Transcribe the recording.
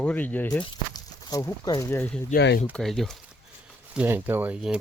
ઓરી જાય છે, હવે સુકાઈ જાય છે, જ્યાં સુકાઈ જો, જ્યાં તવાય જ્યાં.